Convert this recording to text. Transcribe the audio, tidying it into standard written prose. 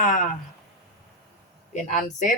เป๋นอันเสร็จ